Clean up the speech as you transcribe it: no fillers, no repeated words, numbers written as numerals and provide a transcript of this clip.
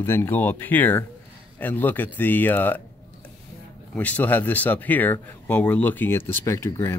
Then go up here and look at the, we still have this up here while we're looking at the spectrogram.